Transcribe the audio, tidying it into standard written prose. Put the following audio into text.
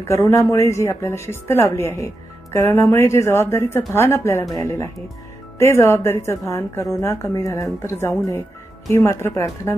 करोनामुळे जी आपल्याला शिस्त लाभली आहे, करोनामुळे जे जबाबदारीचं भान आपल्याला मिळालेलं आहे, ते जबाबदारीचं भान करोना कमी झाल्यानंतर जाऊ नये ही मात्र प्रार्थना.